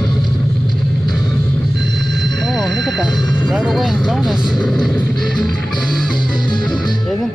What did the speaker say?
Oh, look at that. Right away, bonus. Isn't